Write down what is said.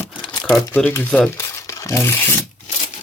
Kartları güzel. Onun için.